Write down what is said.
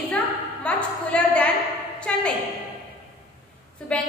Is much cooler than Chennai. So